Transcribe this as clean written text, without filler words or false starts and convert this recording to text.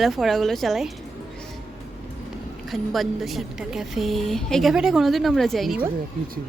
ফোড়াগুলো চালাই। এখন বন্ধ শীতটা ক্যাফে। এই ক্যাফেটা কোনোদিন আমরা যাইনি বল।